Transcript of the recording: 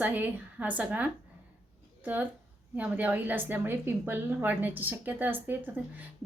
आहे हा सगळा. तर यामध्ये ऑइल असल्यामुळे पिंपल वाढण्याची शक्यता असते. तर.